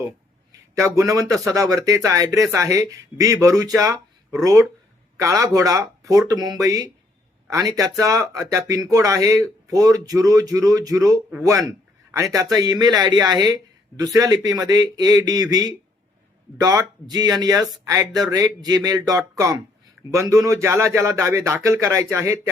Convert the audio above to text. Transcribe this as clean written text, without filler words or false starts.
त्या गुणवंत सदावर्तेचा ॲड्रेस आहे बी भरूचा रोड, काळा घोडा, फोर्ट, मुंबई आणि त्याचा त्या पिनकोड आहे 40001 आणि त्याचा ईमेल ID आहे दुसऱ्या लिपीमध्ये adv.gns@gmail.com. बंधूनो, ज्याला ज्याला दावे दाखल करायचे आहेत.